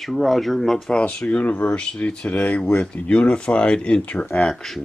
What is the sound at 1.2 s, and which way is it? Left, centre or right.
Speech, left.